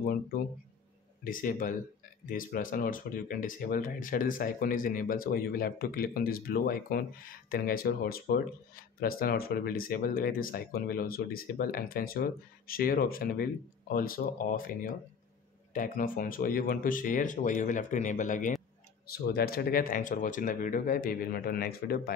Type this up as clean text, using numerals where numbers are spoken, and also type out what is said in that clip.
Want to disable this personal hotspot, you can disable. Right side this icon is enabled, so you will have to click on this blue icon. Then guys, your hotspot, personal hotspot will disable. Guys, this icon will also disable, and friends, your share option will also off in your Tecno phone. So you want to share, so you will have to enable again. So that's it guys, thanks for watching the video guys. We will meet on next video. Bye.